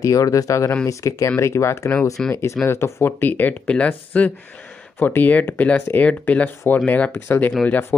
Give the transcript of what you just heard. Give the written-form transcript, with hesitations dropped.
और दोस्तों अगर हम इसके कैमरे की बात करें उसमें इसमें दोस्तों 48 + 48 + 8 + 4 मेगा पिक्सल देखने को मिल जाए।